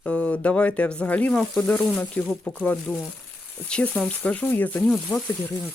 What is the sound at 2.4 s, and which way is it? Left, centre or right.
Speech, left.